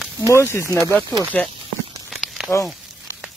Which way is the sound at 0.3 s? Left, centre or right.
Left.